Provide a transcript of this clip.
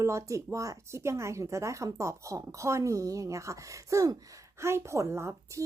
Logic ว่าคิดยังไงถึงจะได้คำตอบของข้อนี้อย่างเงี้ยค่ะ ซึ่งให้ผลลัพธ์ที่